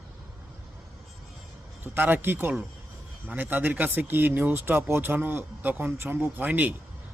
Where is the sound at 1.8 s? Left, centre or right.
Right.